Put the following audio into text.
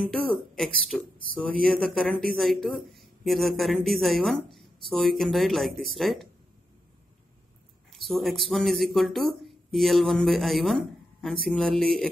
Into X2. So here the current is I2, here the current is I1. So you can write like this, right? So X1 is equal to EL1 by I1, and similarly